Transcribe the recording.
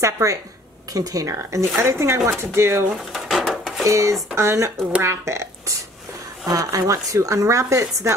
Separate container. And the other thing I want to do is unwrap it. I want to unwrap it so that